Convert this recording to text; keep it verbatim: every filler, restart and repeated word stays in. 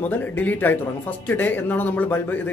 മുതൽ ഡിലീറ്റ് ആയി തുടങ്ങും. ഫസ്റ്റ് ഡേ എന്നാണോ നമ്മൾ ബൾബ് ഇത്.